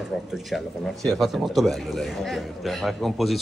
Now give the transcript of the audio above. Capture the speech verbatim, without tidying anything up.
Rotto il cellophane. Sì, è fatto molto bello lei, effettivamente. La composizione.